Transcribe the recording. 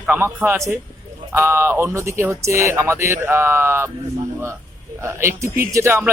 কামাখ্যা আছে, অন্যদিকে হচ্ছে আমাদের একটি পীঠ যেটা আমরা।